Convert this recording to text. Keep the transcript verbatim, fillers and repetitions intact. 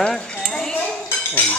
Okay. And